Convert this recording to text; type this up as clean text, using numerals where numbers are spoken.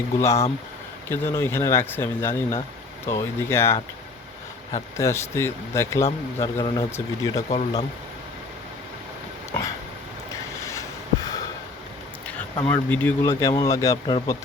অনেকগুলো আম কে যেন ওইখানে রাখছে, আমি জানি না। তো ওইদিকে হাঁটতে আসতে দেখলাম, যার কারণে হচ্ছে ভিডিওটা করলাম। আমার ভিডিওগুলো কেমন লাগে আপনারা?